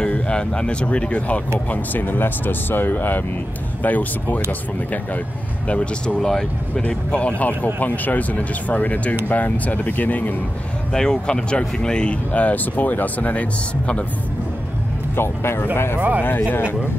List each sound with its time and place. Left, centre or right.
0.0 s speech: centre
1.7 s speech: left
5.7 s speech: left
10.9 s speech: centre
12.3 s speech: left
15.1 s speech: left
16.0 s speech: right